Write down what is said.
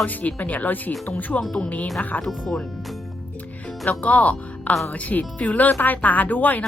เราฉีดไปเนี่ยเราฉีดตรงช่วงตรงนี้นะคะ ทุกคน แล้วก็ ฉีดฟิลเลอร์ใต้ตาด้วยนะ